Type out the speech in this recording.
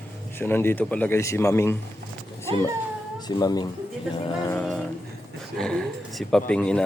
So nandito pala guys si Maming. Si Maming. Yan. Si Paping ina.